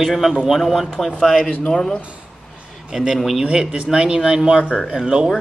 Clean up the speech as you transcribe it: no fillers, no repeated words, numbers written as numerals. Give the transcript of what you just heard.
Remember, 101.5 is normal, and then when you hit this 99 marker and lower,